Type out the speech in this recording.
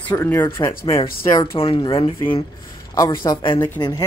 Certain neurotransmitters, serotonin, norepinephrine, other stuff, and they can enhance.